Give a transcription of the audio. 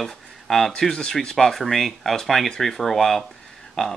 Two's the sweet spot for me. I was playing at 3 for a while.